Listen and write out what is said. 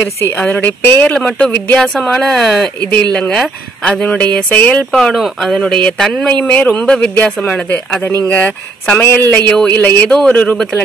அரிசி அதனுடைய பேர்ல மட்டும் வித்தியாசமான இது இல்லைங்க, அதனுடைய செயல்பாடும் அதனுடைய தன்மையுமே ரொம்ப வித்தியாசமானது. அதை நீங்க சமையல்லையோ இல்ல ஏதோ ஒரு ரூபத்துல.